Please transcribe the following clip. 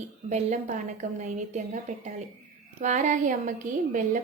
బెల్లం పానకం నైవేద్యంగా పెట్టాలి. వారాహి అమ్మకి బెల్ల.